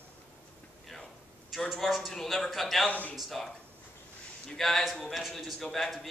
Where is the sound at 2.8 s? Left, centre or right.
Left.